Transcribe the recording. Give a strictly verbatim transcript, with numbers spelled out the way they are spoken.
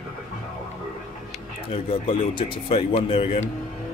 There we go, got a little dip to thirty-one there again.